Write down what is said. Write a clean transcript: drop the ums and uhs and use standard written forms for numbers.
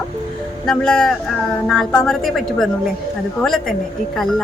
നമ്മൾ നാൽപ്പാമരത്തെ പറ്റി പറഞ്ഞു അല്ലേ, അതുപോലെ തന്നെ ഈ.